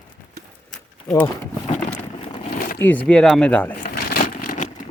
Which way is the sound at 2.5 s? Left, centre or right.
Left.